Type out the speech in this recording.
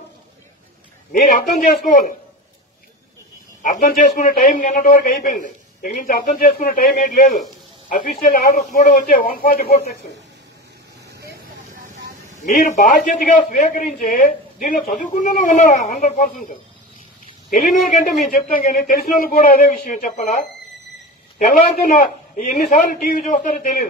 మీరు అర్థం చేసుకోవాలి. అర్థం చేసుకునే టైం నిన్నటి వరకు అయిపోయింది. ఇక నుంచి అర్థం చేసుకునే టైం ఏంటి లేదు. అఫీషియల్ ఆర్డర్స్ కూడా వచ్చే 144 సెక్షన్. మీరు బాధ్యతగా స్వీకరించి దీనిలో చదువుకున్న ఉన్నారు 100%. తెలియని వాళ్ళకంటే మేము చెప్తాం, కానీ తెలిసిన వాళ్ళు కూడా అదే విషయం చెప్పాలా? తెల్లారితో ఎన్నిసార్లు టీవీ చూస్తారో తెలియదు.